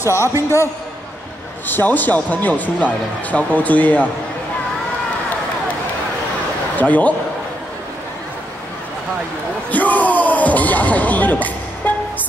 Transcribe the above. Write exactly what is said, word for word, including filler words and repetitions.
小阿兵哥，小小朋友出来了，敲钩追啊！加油！头压太低了吧？